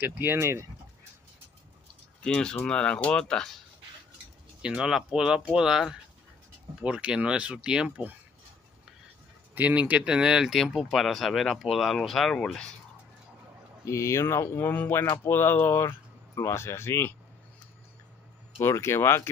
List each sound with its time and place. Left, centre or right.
0.0 s speech: right
2.2 s speech: centre
4.6 s speech: centre
9.6 s speech: centre
13.8 s speech: left
18.6 s speech: left